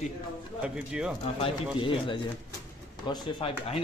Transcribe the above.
550 हो। 550 है। यसलाई चाहिँ कस्ट चाहिँ फाइभ होइन।